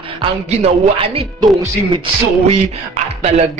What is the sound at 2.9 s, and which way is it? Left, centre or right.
Speech, right.